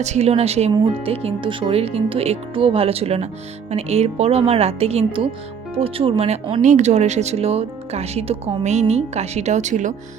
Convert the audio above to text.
ছিল না সেই মুহূর্তে, কিন্তু শরীর কিন্তু একটুও ভালো ছিল না। মানে এরপরও আমার রাতে কিন্তু প্রচুর মানে অনেক জ্বর এসেছিলো, কাশি তো কমেইনি, কাশিটাও ছিল।